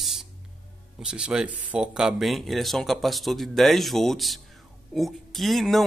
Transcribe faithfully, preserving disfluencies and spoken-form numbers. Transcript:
Não sei se vai focar bem, ele é só um capacitor de dez volts, o que não